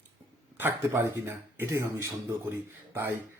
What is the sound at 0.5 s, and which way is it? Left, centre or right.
Speech, right.